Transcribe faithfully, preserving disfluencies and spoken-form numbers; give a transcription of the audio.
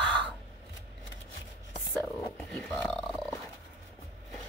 So evil.